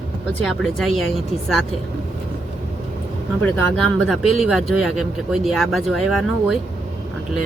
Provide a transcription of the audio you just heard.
પછી આપણે જઈએ અહીંથી સાથે. આપણે તો આ ગામ બધા પહેલી વાર જોયા, કેમ કે કોઈ દી આ બાજુ આવ્યા ન હોય એટલે.